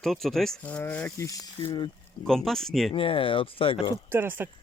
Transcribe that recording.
To co to jest? Jakiś. Kompas? Nie. Nie, od tego. A to teraz tak.